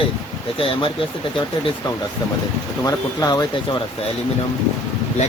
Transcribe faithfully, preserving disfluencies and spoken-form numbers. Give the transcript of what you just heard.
त्याच्या M R P असते, त्याच्यावर ते डिस्काउंट असतं मध्ये. तर तुम्हाला कुठला हवं आहे त्याच्यावर असतं. Aluminium, black.